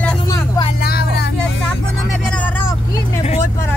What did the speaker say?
Sin palabras. Si el sapo no me hubiera agarrado aquí, me voy para